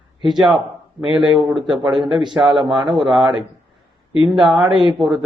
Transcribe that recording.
ஹிஜாப் மேலே உடுத்தப்படுகின்ற விசாலமான ஒரு ஆடை. இந்த ஆடையை பொறுத்த